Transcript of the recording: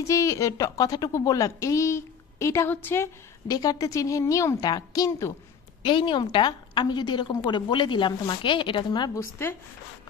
যে কথাটুকু বললাম, এইটা হচ্ছে ডেকার্তে চিহ্নের নিয়মটা। কিন্তু এই নিয়মটা আমি যদি এরকম করে বলে দিলাম তোমাকে, এটা তোমার বুঝতে